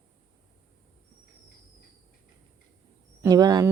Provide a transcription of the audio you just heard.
এবার আমি